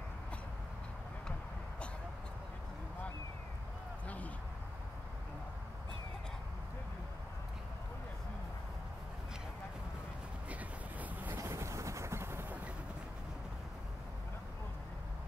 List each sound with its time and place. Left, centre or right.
10.5 s vehicle: centre
11.3 s vehicle: right